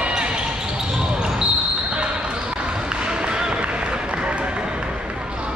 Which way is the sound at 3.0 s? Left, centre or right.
Right.